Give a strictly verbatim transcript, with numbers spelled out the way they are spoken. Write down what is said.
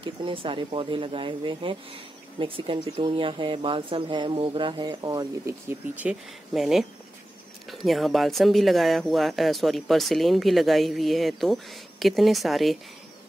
कितने सारे पौधे लगाए हुए हैं। मैक्सिकन पिटूनिया है, बालसम है, मोगरा है और ये देखिए पीछे मैंने यहाँ बालसम भी लगाया हुआ, सॉरी परसिलेन भी लगाई हुई है। तो कितने सारे।